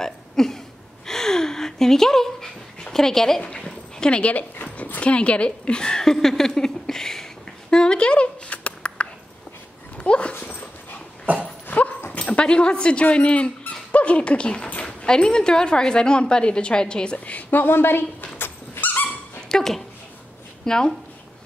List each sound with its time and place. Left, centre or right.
0.0 s throat clearing: centre
1.0 s dog: centre; by 4.5 s left
4.7 s dog: left
5.0 s a woman's voice: left
6.1 s a sound: centre; by 9.0 s left
9.9 s dog: left
11.7 s dog: left
12.1 s a woman's voice: left
17.3 s a woman's voice: left
18.4 s dog: left
19.5 s a sound: centre
20.6 s speech: centre